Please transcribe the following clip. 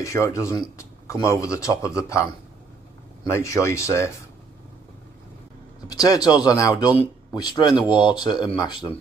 Make sure it doesn't come over the top of the pan. Make sure you're safe. The potatoes are now done. We strain the water and mash them.